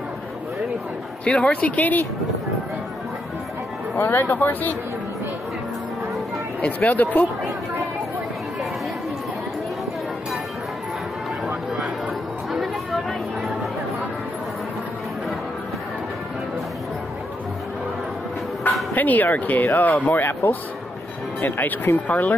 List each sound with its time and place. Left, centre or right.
1.2 s speech: centre
4.0 s speech: left
6.6 s speech: left
11.4 s a sound: centre
18.9 s speech: left